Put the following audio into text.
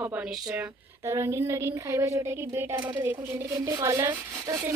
ହେବ ନିଶ୍ଚୟ। ତ ରଙ୍ଗୀନ ରଙ୍ଗୀନ ଖାଇବା, ଯେଉଁଟାକି ବିଟ୍ ଆମର ତ ଦେଖୁଛନ୍ତି କେମିତି କଲର୍ ତ।